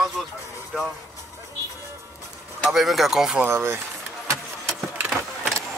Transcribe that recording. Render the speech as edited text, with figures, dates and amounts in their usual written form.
Abeg, make I come front, abeg.